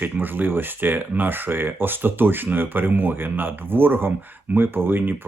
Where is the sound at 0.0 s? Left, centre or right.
Right.